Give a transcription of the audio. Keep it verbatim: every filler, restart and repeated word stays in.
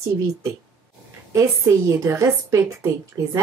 Activité. Essayez de respecter les.